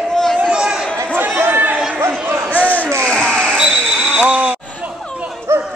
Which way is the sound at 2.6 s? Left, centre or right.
Left.